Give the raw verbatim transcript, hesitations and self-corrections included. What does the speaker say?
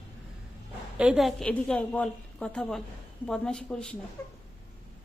এই দেখ, এদিকে আয়, বল, কথা বল, বদমাইশি করিস না।